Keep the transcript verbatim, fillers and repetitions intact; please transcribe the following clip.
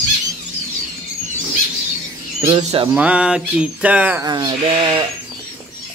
Terus sama kita ada.